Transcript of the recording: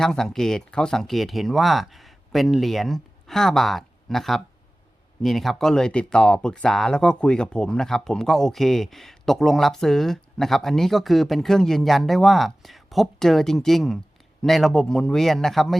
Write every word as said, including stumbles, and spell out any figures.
ช่างสังเกตเขาสังเกตเห็นว่าเป็นเหรียญห้าบาทนะครับ นี่นะครับก็เลยติดต่อปรึกษาแล้วก็คุยกับผมนะครับ ผมก็โอเค ตกลงรับซื้อนะครับ อันนี้ก็คือเป็นเครื่องยืนยันได้ว่า พบเจอจริงๆ ในระบบหมุนเวียนนะครับไม่